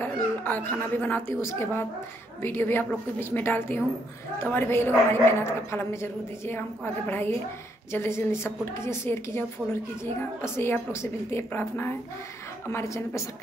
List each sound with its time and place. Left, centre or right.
0.0 s a child's voice: left